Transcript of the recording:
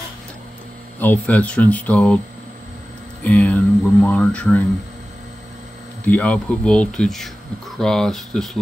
LFETs are installed, and we're monitoring the output voltage across this